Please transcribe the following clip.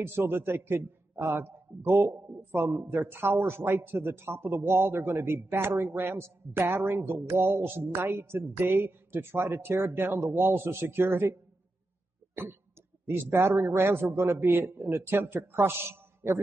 So that they could go from their towers right to the top of the wall. They're going to be battering rams, battering the walls night and day to try to tear down the walls of security. These battering rams were going to be an attempt to crush every